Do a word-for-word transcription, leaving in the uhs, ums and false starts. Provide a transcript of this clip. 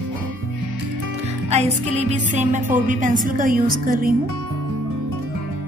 Eyes के लिए भी सेम मैं four B pencil का यूज़ कर रही हूँ।